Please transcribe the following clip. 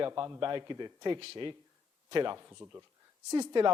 Yapan belki de tek şey telaffuzudur. Siz